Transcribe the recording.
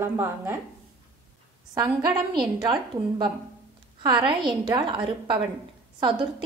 வாங்க. சங்கடம் என்றால் துன்பம், ஹர என்றால் அறுப்பவன், சதுர்த்தி.